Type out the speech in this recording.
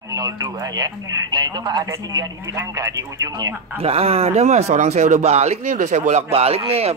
02 ya. Nah, itu Pak ada 3 digit angka di ujungnya. Nggak ada, Mas. Orang saya udah balik nih, udah saya bolak-balik nih.